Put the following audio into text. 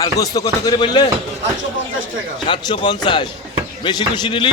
আর গোস্ত কত করে বললে? 750 টাকা। 750। বেশি খুশি নিলি।